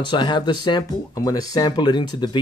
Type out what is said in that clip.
Once I have the sample, I'm going to sample it into the